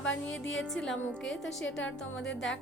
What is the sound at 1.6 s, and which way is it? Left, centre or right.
Speech, left.